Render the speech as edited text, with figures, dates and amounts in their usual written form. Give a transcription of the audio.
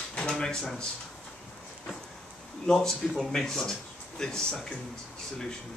Does that make sense? Lots of people missed this second solution.